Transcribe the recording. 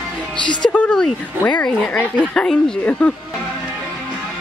She's totally wearing it right behind you.